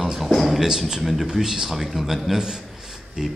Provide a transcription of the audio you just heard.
Donc on lui laisse une semaine de plus, il sera avec nous le 29. Et